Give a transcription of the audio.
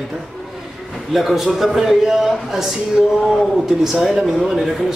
La consulta previa ha sido utilizada de la misma manera que en los